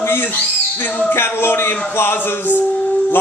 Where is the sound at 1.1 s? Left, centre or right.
Left.